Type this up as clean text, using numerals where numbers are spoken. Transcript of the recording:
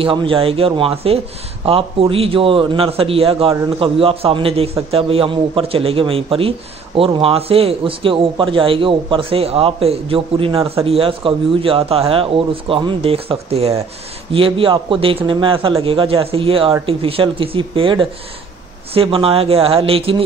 हम जाएंगे और वहाँ से आप पूरी जो नर्सरी है, गार्डन का व्यू आप सामने देख सकते हैं। भाई हम ऊपर चले गए वहीं पर ही, और वहाँ से उसके ऊपर जाएंगे, ऊपर से आप जो पूरी नर्सरी है उसका व्यू आता है और उसको हम देख सकते हैं। ये भी आपको देखने में ऐसा लगेगा जैसे ये आर्टिफिशियल किसी पेड़ से बनाया गया है, लेकिन।